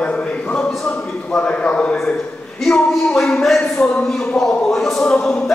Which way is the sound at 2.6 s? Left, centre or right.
Centre.